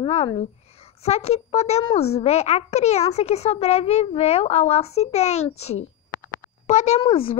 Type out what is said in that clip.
Nome. Só que podemos ver a criança que sobreviveu ao acidente. Podemos